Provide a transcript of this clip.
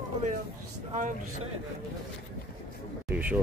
I mean, I'm just saying. Too short.